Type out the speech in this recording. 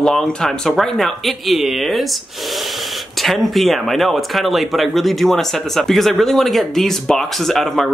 Long time. So right now it is 10 p.m. I know it's kind of late, but I really do want to set this up because I really want to get these boxes out of my